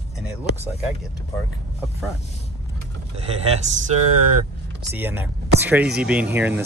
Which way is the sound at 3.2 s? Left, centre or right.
Centre.